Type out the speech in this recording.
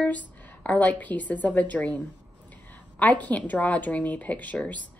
Are like pieces of a dream. I can't draw dreamy pictures.